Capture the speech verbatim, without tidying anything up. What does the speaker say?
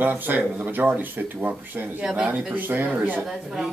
But I'm saying the majority is fifty-one percent. Is it ninety Yeah, but- but is it- yeah, percent or is it? that's what I.